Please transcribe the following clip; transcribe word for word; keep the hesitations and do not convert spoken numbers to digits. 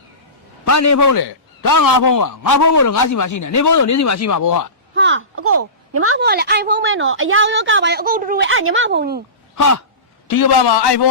ဘာနင့်ဖုန်းလဲဒါငါဖုန်းကငါဖုန်းမို့လို့ငါ့ဆီမှာရှိနေနင့်ဖုန်းဆိုနင့်ဆီမှာရှိမှာပေါ့ဟာ။ ဟာအကိုညီမဖုန်းကလည်း iPhone ပဲနော်အရောင်ရောကပါရောအကုန်တူတူပဲအဲ့ညီမဖုန်းကြီး။ ဟာဒီကမ္ဘာမှာ iPhone။